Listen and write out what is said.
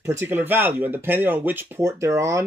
particular value. And depending on which port they're on,